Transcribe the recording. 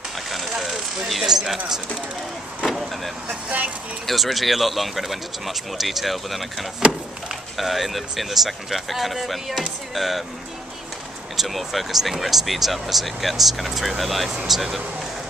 I kind of used that to, and then it was originally a lot longer and it went into much more detail, but then I kind of, in the second draft it kind of went into a more focused thing where it speeds up as it gets kind of through her life, and so the